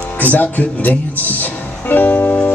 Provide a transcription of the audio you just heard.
'Cause I couldn't dance.